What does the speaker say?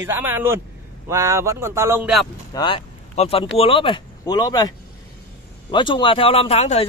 Dã man luôn. Và vẫn còn ta lông đẹp. Đấy. Còn phần cua lốp này, cua lốp đây. Nói chung là theo năm tháng thời.